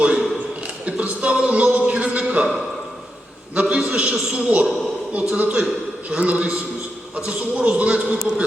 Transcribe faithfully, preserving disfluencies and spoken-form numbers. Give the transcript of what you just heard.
І представили нового керівника на прізвище Суворов. Ну, це не той, що генералісимус, а це Суворов з Донецької прописки.